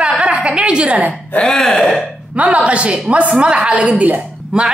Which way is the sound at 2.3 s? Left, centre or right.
Right.